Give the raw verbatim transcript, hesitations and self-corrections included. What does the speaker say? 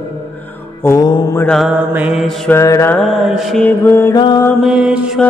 Om रामेश्वराय Shiv Rameshwar.